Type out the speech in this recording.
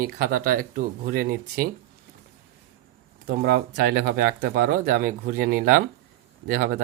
খাতাটা একটু ঘুরিয়ে নিচ্ছি, তোমরাও চাইলে ভাবে আঁকতে পারো। যে আমি ঘুরিয়ে নিলাম যেভাবে।